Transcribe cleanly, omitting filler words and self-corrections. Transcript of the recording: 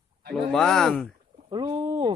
Lubang. Lu.